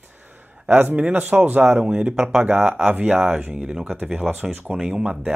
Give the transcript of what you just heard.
As meninas só usaram ele para pagar a viagem, ele nunca teve relações com nenhuma delas.